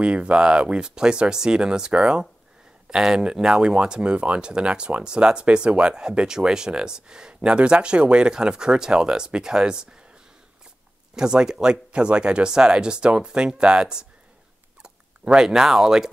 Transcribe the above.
We've placed our seed in this girl, and now we want to move on to the next one. So that's basically what habituation is. Now there's actually a way to kind of curtail this because like I just said, I just don't think that right now, like